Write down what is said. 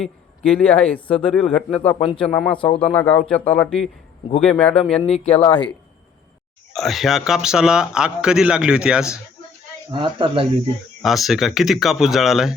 केली आहे. सदरील घटनेचा पंचनामा सौदाना गावच्या तलाठी घुगे मॅडम यांनी केला आहे. ह्या कापसाला आग कधी लागली होती आज? आत्ताच लागली होती. असं का? किती कापूस जळालाय?